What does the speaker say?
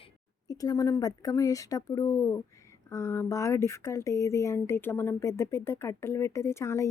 ఇట్లా మనం బతుకమ్మ చేసేటప్పుడు బాగా డిఫికల్ట్ ఏది అంటే ఇట్లా మనం పెద్ద పెద్ద కట్టలు పెట్టేది చాలా.